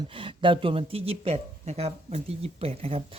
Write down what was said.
ดาวโจนส์วันที่ 28 นะครับ วันที่ 28 นะครับ